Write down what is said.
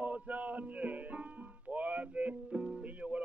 Boy, you.